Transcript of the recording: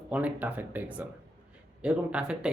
অনেক টাফ একটা এক্সাম। এরকম টাফ একটা।